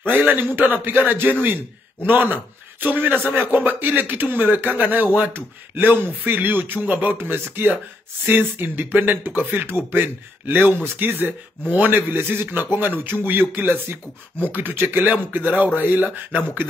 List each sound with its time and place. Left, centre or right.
0.1 s a man's voice: right